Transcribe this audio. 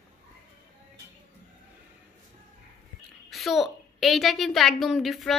So এইটা কিন্তু একদম ডিফারেন্ট।